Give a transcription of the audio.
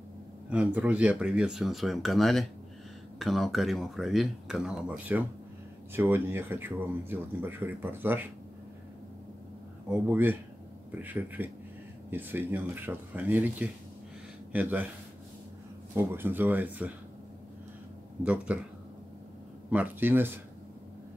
Друзья, приветствую на своем канале. Канал Каримов Равиль, канал обо всем. Сегодня я хочу вам сделать небольшой репортаж обуви, пришедшей из Соединенных Штатов Америки. Эта обувь называется Доктор Мартинес.